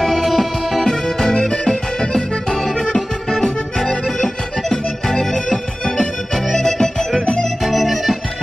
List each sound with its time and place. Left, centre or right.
0.0 s music: centre
0.3 s music: centre
0.8 s music: centre
2.0 s accordion: left
4.8 s music: centre
5.9 s organ: centre
7.6 s music: centre